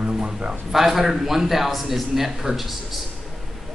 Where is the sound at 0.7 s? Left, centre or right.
Centre.